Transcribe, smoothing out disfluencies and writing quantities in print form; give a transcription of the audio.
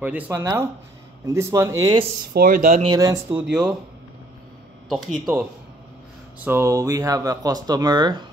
For this one now, and this one is for the Niren Studio Tokito. So we have a customer.